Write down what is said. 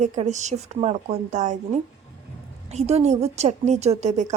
ಕಡೆ ಶಿಫ್ಟ್ ಮಾಡ್ಕೊತಾ ಇದ್ದೀನಿ. ಇದು ನೀವು ಚಟ್ನಿ ಜೊತೆ ಬೇಕಾ.